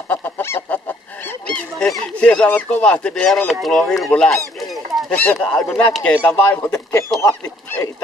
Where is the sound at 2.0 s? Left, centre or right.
Centre.